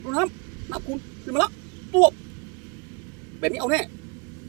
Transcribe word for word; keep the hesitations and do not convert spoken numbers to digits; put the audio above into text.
ดูน้ำน้ำคุณขึ้นมาแล้วตัว แบบนี้เอาแน่